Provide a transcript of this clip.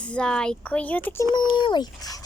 Зайкою, такий милий.